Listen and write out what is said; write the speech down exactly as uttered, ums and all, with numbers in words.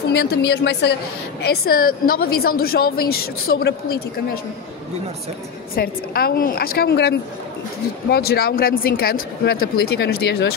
Fomenta mesmo essa, essa nova visão dos jovens sobre a política mesmo. Leonor, certo? Certo. Há um, acho que há um grande, de modo geral, um grande desencanto perante a política nos dias de hoje.